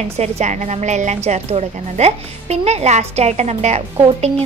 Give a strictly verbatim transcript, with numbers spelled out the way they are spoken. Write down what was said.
അനുസരിച്ചാണ് നമ്മളെല്ലാം ചേർത്ത് കൊടുക്കുന്നത്. പിന്നെ ലാസ്റ്റായിട്ട് നമ്മുടെ കോട്ടിങ്.